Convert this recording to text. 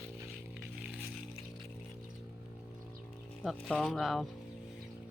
ฟักทองเรา